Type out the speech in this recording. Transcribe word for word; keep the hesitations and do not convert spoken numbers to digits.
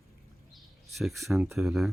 seksen T L.